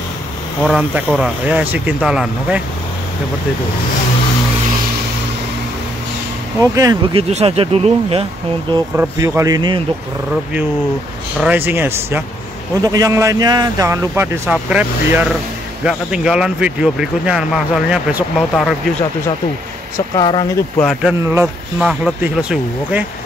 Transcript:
Orang tekora ya, si kintalan. Oke, seperti itu. Oke, begitu saja dulu ya untuk review kali ini, untuk review Racing S ya. Untuk yang lainnya jangan lupa di subscribe biar gak ketinggalan video berikutnya. Masalahnya besok mau tak review satu-satu. Sekarang itu badan lemah letih lesu. Oke.